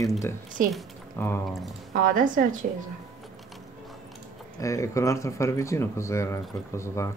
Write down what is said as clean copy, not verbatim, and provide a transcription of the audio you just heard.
Niente. Sì. Oh. Oh, adesso è acceso. E quell'altro affare vicino cos'era? Qualcosa da?